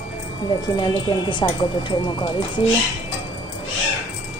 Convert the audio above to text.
ଦେଖିନିଅନ୍ତୁ କେମିତି ଶାଗ ପିଠଉ ମୁଁ କରିଛି।